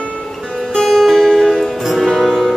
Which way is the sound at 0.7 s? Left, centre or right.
Left.